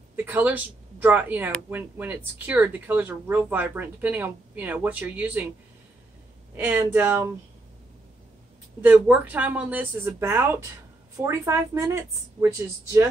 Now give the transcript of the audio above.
The colors dry, you know, when it's cured, the colors are real vibrant, depending on, you know, what you're using. And the work time on this is about 45 minutes, which is just